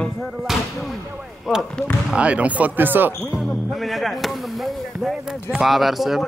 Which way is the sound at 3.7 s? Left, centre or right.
Centre.